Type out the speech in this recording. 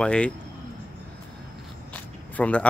8 from the